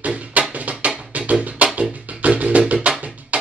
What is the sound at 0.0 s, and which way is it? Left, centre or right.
Music, right.